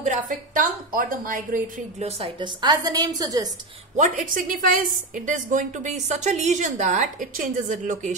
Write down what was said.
Geographic tongue or the migratory glossitis. As the name suggests, what it signifies, it is going to be such a lesion that it changes its location.